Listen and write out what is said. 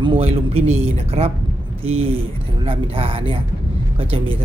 มวยลุมพินีนะครับ ที่ถนนรามอินทราเนี่ย ก็จะมี